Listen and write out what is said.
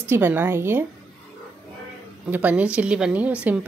Tasty बना है ये जो पनीर चिल्ली बनी है वो सिंपल।